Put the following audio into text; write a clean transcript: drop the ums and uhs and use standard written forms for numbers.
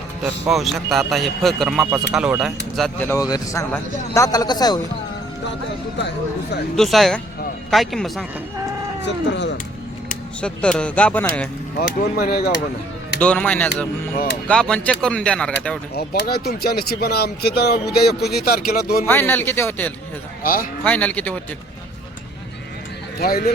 तर पाहू शकता, आता हे फळकर मापाचं कालवड आहे. जातीला वगैरे चांगला आहे. दाताला कसं आहे होय? दुसरा आहे का? काय किंमत सांगता? 70,000. 70. गाभण आहे काय? हा, 2 महिने गाव. 2 महिन्याचं. गाभण चेक करून देणार का तेवढे? बघा तुमच्या नशिबानं, आमचे तर उद्या 19 तारखेला 2 फायनल किती होतील? हा. फायनल किती होतील? फायनल.